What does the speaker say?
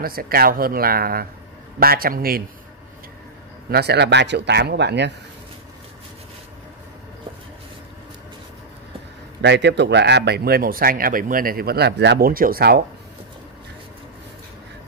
Nó sẽ cao hơn là 300.000. Nó sẽ là 3,8 triệu các bạn nhé. Đây tiếp tục là A70 màu xanh. A70 này thì vẫn là giá 4,6 triệu.